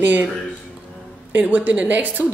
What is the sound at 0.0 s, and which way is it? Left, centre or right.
Speech, right.